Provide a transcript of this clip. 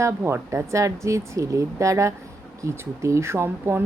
ভট্টাচার্যের ছেলের দ্বারা কিছুতেই সম্পন্ন।